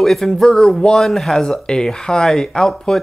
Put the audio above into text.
If inverter 1 has a high output,